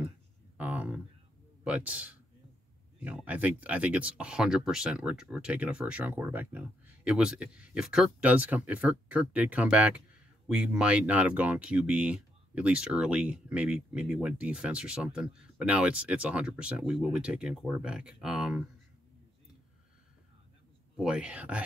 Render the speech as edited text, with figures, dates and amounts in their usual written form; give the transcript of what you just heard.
But you know, I think it's 100% we're taking a first round quarterback now. It was, if Kirk did come back, we might not have gone QB, at least early, maybe went defense or something. But now it's 100% we will be taking quarterback. Boy,